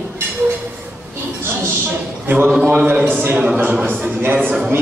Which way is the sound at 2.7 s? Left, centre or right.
Centre.